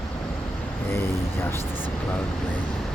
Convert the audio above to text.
এই যে আসতেছে ক্লাউড ব্লেজার।